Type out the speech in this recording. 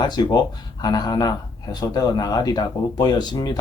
가지고 하나하나 해소되어 나가리라고 보여집니다.